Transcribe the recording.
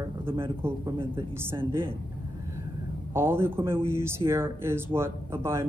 Of the medical equipment that you send in. All the equipment we use here is what a